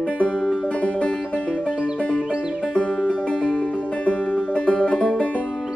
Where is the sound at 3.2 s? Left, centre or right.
Left.